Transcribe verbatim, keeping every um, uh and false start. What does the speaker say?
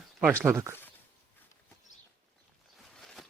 başladık.